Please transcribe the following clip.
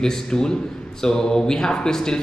This tool. So we have Crystal.